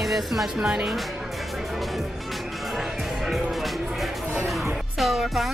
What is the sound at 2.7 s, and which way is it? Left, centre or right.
Music, centre.